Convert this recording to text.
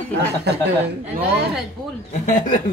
No. Red Bull.